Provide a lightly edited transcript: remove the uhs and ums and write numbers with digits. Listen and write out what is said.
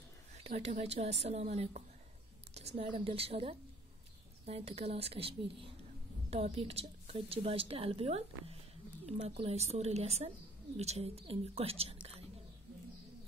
ٹاٹھیو بچو، السلام علیکم۔ بہٕ چھَس madam دِلشادہ، 9th class Kashmiri. Topic چھِ کٔتجہِ بچہِ تہٕ اَلہٕ بیول۔ یہِ مۄکلو اَسہِ سورُے لیسن، وۄنۍ چھِ اَتہِ اَمِکۍ کوسچن کَرٕنۍ۔